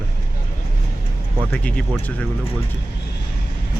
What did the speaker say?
পথে কী কী পড়ছে সেগুলো বলছি।